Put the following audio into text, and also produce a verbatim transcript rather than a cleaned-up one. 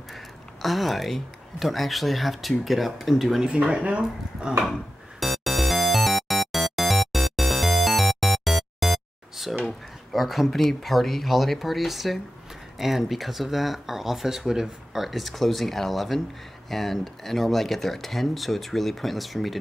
I don't actually have to get up and do anything right now. Um, so our company party, holiday party is today, and because of that, our office would have, or is closing at eleven, and, and normally I get there at ten, so it's really pointless for me to